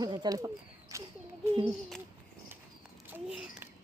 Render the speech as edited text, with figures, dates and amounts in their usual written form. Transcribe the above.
चलो।